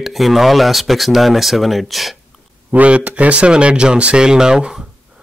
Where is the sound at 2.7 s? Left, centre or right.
Right.